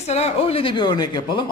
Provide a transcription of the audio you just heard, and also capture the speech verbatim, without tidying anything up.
Mesela öyle de bir örnek yapalım.